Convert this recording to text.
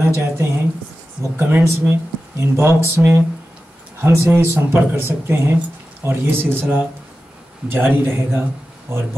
चाहते हैं वो कमेंट्स में, इनबॉक्स में हमसे संपर्क कर सकते हैं और ये सिलसिला जारी रहेगा। और।